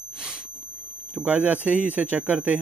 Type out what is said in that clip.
तो गाइस ऐसे ही इसे चेक करते हैं।